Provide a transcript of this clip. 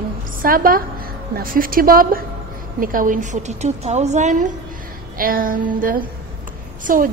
Saba na 50 bob, nikawin 42,000 and so.